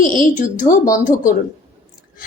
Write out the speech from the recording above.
এই যুদ্ধ বন্ধ করুন।